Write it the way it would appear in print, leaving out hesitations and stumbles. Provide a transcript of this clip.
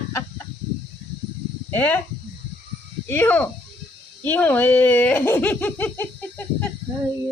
હે, ઈ હું એ.